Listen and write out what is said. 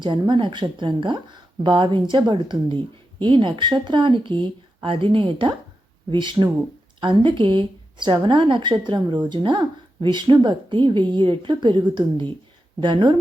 జన్మ నక్షత్రంగా భావించబడుతుంది. ఈ నక్షత్రానికి అధినేత విష్ణువు. అందుకే శ్రవణ నక్షత్రం రోజున విష్ణు భక్తి 1000 రెట్లు పెరుగుతుంది.